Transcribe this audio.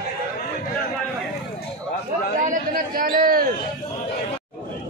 40।